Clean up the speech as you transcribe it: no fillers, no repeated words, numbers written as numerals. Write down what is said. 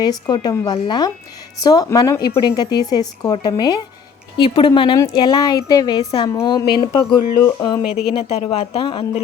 వేసుకోవటం వల్ల. సో మనం ఇప్పుడు ఇంకా తీసేసుకోవటమే. ఇప్పుడు మనం ఎలా అయితే వేసామో మినపగుళ్ళు మెదిగిన తర్వాత అందులో.